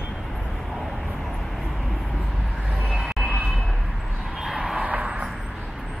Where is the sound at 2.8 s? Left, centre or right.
Centre.